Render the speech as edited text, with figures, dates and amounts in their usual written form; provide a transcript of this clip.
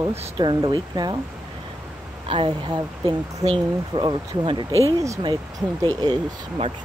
During the week now. I have been clean for over 200 days. My clean date is March.